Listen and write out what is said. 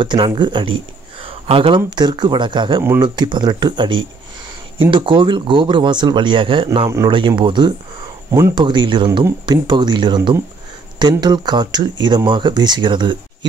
4 அடி, அகலம் தெற்கு வடக்காக 318 அடி. இந்த கோவில் கோபுரவாசல் வழியாக நாம் நுழையும் போது முன்பகுதியிலிருந்தும் பின்பகுதியிலிருந்தும் தென்றல் காற்று இதமாக வீசுகிறது.